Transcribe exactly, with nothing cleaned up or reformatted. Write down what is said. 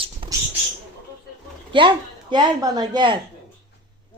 Gel, gel bana gel.